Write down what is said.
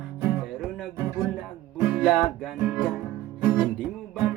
Pero nagbubulag-bulagan ka. Hindi mo ba